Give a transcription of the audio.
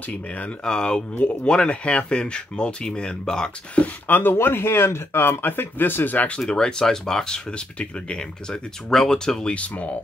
Multiman, 1.5-inch Multiman box. On the one hand, I think this is actually the right size box for this particular game because it's relatively small.